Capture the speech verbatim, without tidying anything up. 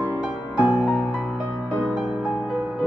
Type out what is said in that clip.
(no speech)